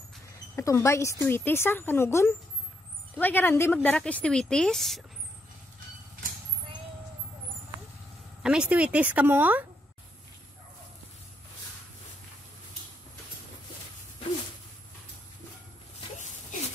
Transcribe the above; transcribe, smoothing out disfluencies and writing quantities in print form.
Natumbay istiwitis, ah, kanugon. Way ka Randy magdara ka istiwitis? May istiwitis kamo?